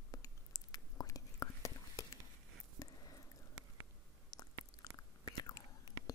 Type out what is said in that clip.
Quindi dei contenuti più lunghi.